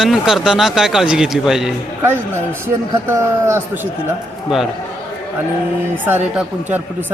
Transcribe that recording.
करताना काय काळजी घेतली पाहिजे? काहीच नाही, शेणखत असतो शेतीला. आणि सारे टाकून 4 फुटी.